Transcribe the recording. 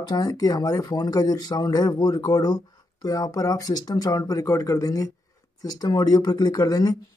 चाहें कि हमारे फ़ोन का जो साउंड है वो रिकॉर्ड हो तो यहाँ पर आप सिस्टम साउंड पर रिकॉर्ड कर देंगे, सिस्टम ऑडियो पर क्लिक कर देंगे।